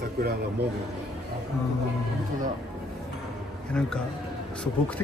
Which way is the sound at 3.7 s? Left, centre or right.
Centre.